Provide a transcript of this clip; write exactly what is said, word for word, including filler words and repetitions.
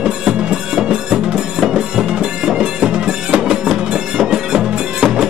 (no speech)